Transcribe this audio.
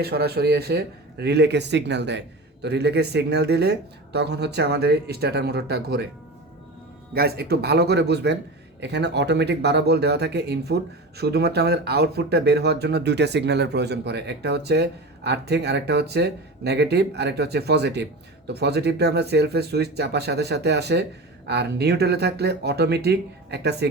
সরাসরি এসে রিলেকে সিগন্যাল দেয়। তো রিলেকে সিগন্যাল দিলে তখন হচ্ছে আমাদের স্টার্টার মোটরটা ঘোরে। গাইজ, একটু ভালো করে বুঝবেন, এখানে অটোমেটিক 12 ভোল্ট দেওয়া থাকে ইনপুট, শুধুমাত্র আমাদের আউটপুটটা বের হওয়ার জন্য দুইটা সিগন্যালের প্রয়োজন পড়ে, একটা হচ্ছে আর্থিং, আরেকটা হচ্ছে নেগেটিভ, আরেকটা হচ্ছে পজিটিভ। তো পজিটিভটা আমরা সেলফের সুইচ চাপার সাথে সাথে আসে, আর নিউট্রালে থাকলে অটোমেটিক একটা।